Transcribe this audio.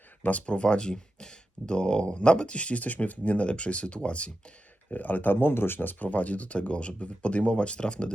Nas prowadzi do, nawet jeśli jesteśmy w nie najlepszej sytuacji, ale ta mądrość nas prowadzi do tego, żeby podejmować trafne